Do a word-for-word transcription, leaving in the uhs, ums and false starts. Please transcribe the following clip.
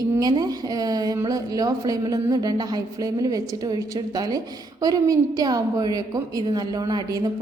ഇങ്ങനെ നമ്മൾ ലോ ഫ്ലെയിമിലൊന്നും ഇടണ്ട, ഹൈ ഫ്ലെയിമിൽ വെച്ചിട്ട് ഒഴിച്ചെടുത്താൽ ഒരു മിനിറ്റ് ആകുമ്പോഴേക്കും ഇത് നല്ലോണം അടിയിൽ നിന്ന്.